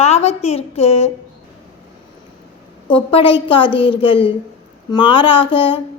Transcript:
பாவத்திற்கு ஒப்படைக்காதீர்கள். மாறாக.